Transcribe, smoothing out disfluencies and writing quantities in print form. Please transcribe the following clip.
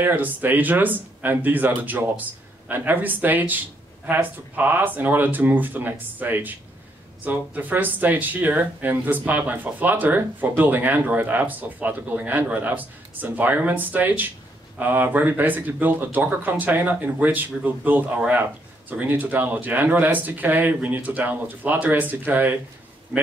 Are the stages, and these are the jobs. And every stage has to pass in order to move to the next stage. So the first stage here in this pipeline for Flutter, for building Android apps, so Flutter building Android apps, is the environment stage, where we basically build a Docker container in which we will build our app. So we need to download the Android SDK, we need to download the Flutter SDK.